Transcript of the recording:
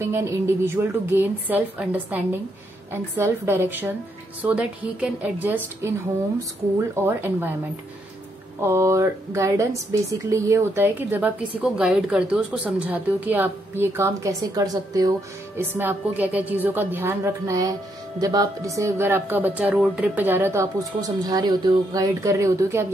An individual to gain self understanding and self direction so that he can adjust in home, school और environment. और guidance basically ये होता है कि जब आप किसी को गाइड करते हो, उसको समझाते हो कि आप ये काम कैसे कर सकते हो, इसमें आपको क्या क्या चीज़ों का ध्यान रखना है। जब आप जैसे अगर आपका बच्चा रोड ट्रिप पे जा रहा है तो आप उसको समझा रहे होते हो, गाइड कर रहे होते हो कि आप।